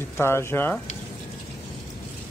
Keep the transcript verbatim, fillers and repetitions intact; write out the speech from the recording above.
Tá já.